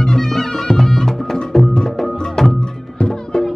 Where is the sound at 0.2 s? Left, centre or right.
Centre.